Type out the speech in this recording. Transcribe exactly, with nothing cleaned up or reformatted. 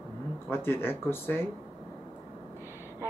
Mm-hmm. What did Echo say?